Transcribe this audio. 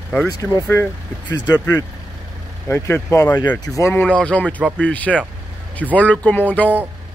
T'as vu ce qu'ils m'ont fait? Les fils de pute. T'inquiète pas, ma gueule. Tu voles mon argent, mais tu vas payer cher. Tu voles le commandant.